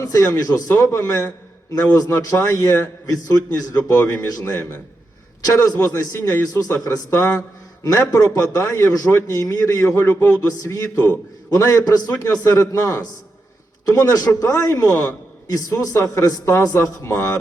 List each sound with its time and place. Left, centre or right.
0.0 s a man's voice: left
10.6 s a man's voice: left
14.4 s a man's voice: left
16.7 s a man's voice: left